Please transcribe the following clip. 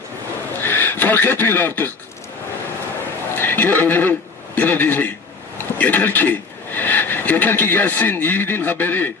Fark etmiyor artık. Ya ölü ya da diri. Yeter ki gelsin yiğidin haberi.